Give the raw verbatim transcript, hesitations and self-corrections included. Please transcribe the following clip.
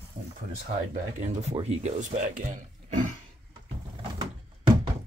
Let me put his hide back in before he goes back in.